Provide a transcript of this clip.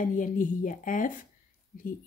اللي هي f.